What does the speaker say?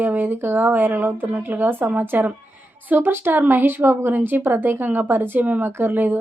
వేదికగా వైరల్ అవుతున్నట్లుగా సమాచారం. Super star Mahesh Babu గురించి ప్రత్యేకంగా పరిచయం ఏం అక్కర్లేదు.